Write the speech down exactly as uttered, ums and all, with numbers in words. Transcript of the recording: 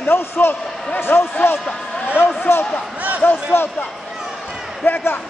Não solta, não solta, não solta, não solta. Pega.